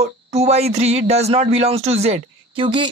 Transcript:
2/3 does not belongs to Z, क्योंकि।